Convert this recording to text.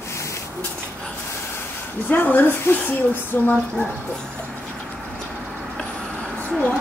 Взял и раскусил всю морковку. Все.